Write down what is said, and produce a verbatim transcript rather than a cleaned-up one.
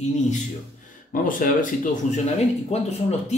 Inicio. Vamos a ver si todo funciona bien y cuántos son los